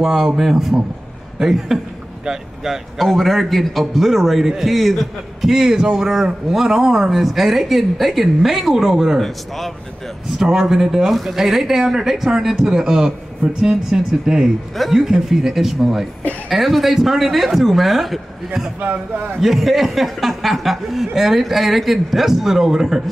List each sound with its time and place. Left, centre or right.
0.0 s a man's voice: centre
18.8 s a man's voice: right
19.4 s a man's voice: centre